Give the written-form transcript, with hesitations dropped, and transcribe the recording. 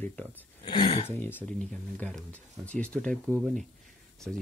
Touch, त्यो चाहिँ यसरी निकाल्न गाह्रो हुन्छ। भनेपछि यस्तो टाइपको हो भने सजिलो।